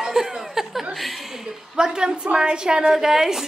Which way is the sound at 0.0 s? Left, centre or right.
Centre.